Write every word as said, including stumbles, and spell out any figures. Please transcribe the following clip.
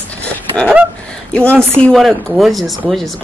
Uh, you won't see what a gorgeous, gorgeous,